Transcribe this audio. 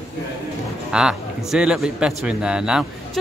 You can see a little bit better in there now.